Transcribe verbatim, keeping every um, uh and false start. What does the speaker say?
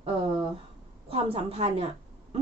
เอ่อความสัมพันธ์เนี่ย